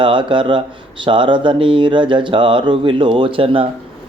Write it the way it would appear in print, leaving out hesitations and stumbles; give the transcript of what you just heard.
కర శారద నీరజ చారు విలోచన.